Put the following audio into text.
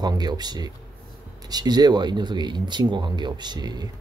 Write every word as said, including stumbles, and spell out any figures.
관계없이, 시제와 이 녀석의 인칭과 관계없이.